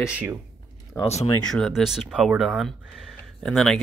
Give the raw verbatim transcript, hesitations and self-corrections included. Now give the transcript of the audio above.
Issue. Also make sure that this is powered on, and then I